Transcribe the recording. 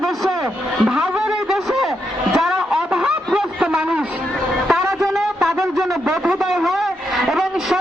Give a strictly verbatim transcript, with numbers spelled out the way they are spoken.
দেশে, ভাগের এই দেশে যারা অভাবগ্রস্ত মানুষ, তারা যেন তাদের জন্য বোধোদয় হয় এবং।